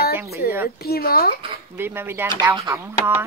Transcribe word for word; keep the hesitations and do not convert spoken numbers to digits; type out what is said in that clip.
Trang bị Piment. Viêm amidan, đau họng, ho.